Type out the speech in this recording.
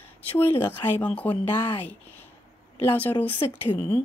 ช่วยเหลือใครบางคนได้ เราจะรู้สึกถึง